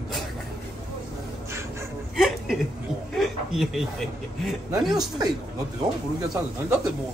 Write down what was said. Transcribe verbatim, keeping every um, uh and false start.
じゃないかな。いやいやいや。何をしたいの？だってプロキャチャンネル何だってもう。